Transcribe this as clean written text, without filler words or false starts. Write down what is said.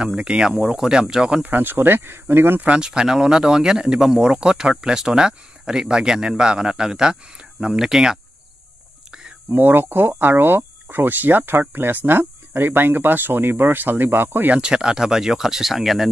Namnikenga. Morocco-de amjokon France-kode, unigimin France final-ona doanggen, indiba Morocco third place-ona re·bagen inenba aganatna gita namnikenga. Morocco aro Croatia third place-na re·baenggipa Sonibar salni bako ian 8:30 bajio kal·susaanggen.